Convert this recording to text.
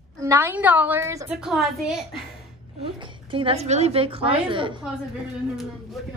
$9. It's a closet. Okay. Dang, that's really big closet. Why is the closet bigger than the room? Look at